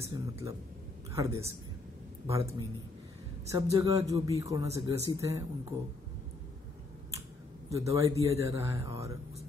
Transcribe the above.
में, मतलब हर देश में, भारत में ही नहीं, सब जगह जो भी कोरोना से ग्रसित हैं उनको जो दवाई दिया जा रहा है और।